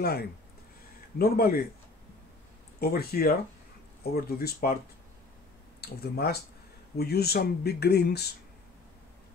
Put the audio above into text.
Line. Normally, over here, over to this part of the mast, we use some big rings.